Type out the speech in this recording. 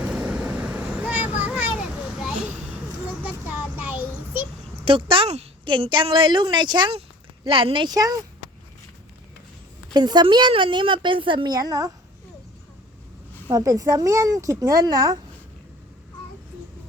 5 บวก 5 ได้เท่าไหร่ มันก็จะได้ 10 ถูกต้อง เก่งจังเลยลูกนายช่าง หลานนายช่าง เป็นเสมียน วันนี้มาเป็นเสมียนเหรอ มาเป็นเสมียนคิดเงินเนาะ